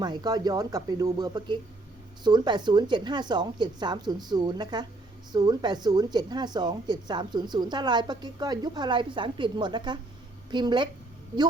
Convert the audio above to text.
ม่ๆ ก็ย้อนกลับไปดูเบอร์ป้ากิ๊ก 0807527300 นะคะ 0807527300 ถ้าไลน์ป้ากิ๊กก็ยุพาลัยภาษาอังกฤษหมดนะคะ พิมพ์เล็กยุ